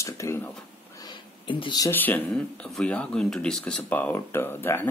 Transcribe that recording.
Till now. In this session, we are going to discuss about the